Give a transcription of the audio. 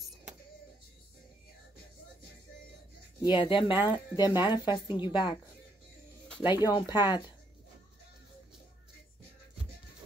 Yeah, they're manifesting you back. Light your own path.